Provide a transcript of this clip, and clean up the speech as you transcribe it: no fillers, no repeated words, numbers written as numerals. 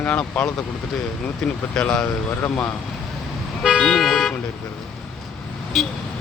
பாலத்தை கொடுத்துட்டு 137வது வருடமாக இன்னும் ஓடிக்கொண்டு இருக்கிறது.